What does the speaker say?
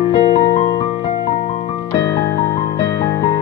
(no speech)